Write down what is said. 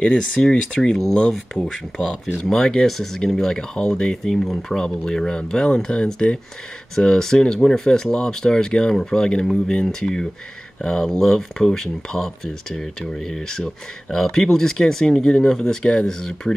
It is Series 3 Love Potion Pop Fizz. My guess, this is going to be like a holiday themed one, probably around Valentine's Day. So as soon as Winterfest Lobstar's gone, we're probably going to move into Love Potion Pop Fizz territory here. So people just can't seem to get enough of this guy. This is a pretty